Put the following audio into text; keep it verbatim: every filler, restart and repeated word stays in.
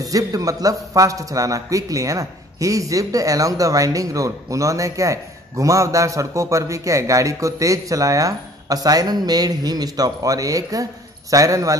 Zipped मतलब fast चलाना, quickly, है ना। He zipped along the winding road, उन्होंने क्या है घुमावदार सड़कों पर भी क्या है गाड़ी को तेज चलाया। A siren made him stop, और एक सायरन वाले।